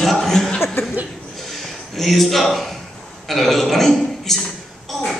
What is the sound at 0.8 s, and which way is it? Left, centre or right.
Speech, left.